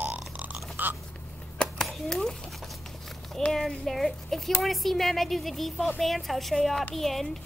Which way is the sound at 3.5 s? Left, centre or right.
Centre.